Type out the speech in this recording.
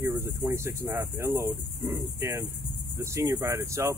Here was a 26.5 end load, and the SeniorBat itself